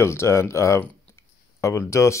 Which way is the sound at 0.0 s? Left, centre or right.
Left.